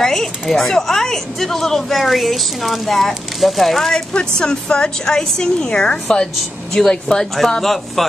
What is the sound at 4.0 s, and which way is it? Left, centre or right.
A woman's voice, centre.